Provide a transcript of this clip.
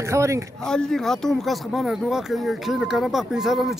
Qhawarinki. Allin hatunmi kasqa, mana nuqaqa khayna kananpaq pensarani.